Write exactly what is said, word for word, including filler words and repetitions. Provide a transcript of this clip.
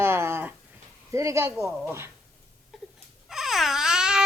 저리 가고.